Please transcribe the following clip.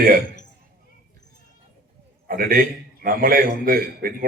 அடடே, நம்மளே வந்து பெண்.